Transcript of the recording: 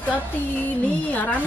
Gati ni aran.